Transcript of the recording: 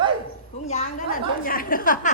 ถุงยางนั่นน่ะถุงยาง